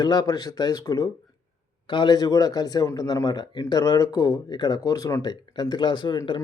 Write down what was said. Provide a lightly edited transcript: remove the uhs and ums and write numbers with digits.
జిల్లా పరిషత్ high school, college కూడా కలిసే ఉంటుందన్నమాట. ఇంటర్ వరకు ఇక్కడ కోర్సులు ఉంటాయి. 10th class, inter.